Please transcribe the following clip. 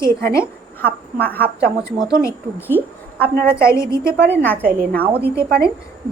এখানে হাফ চামচ মতন একটু ঘি। আপনারা চাইলে দিতে পারেন, না চাইলে নাও দিতে পারেন।